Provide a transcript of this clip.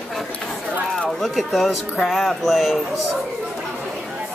Wow, look at those crab legs.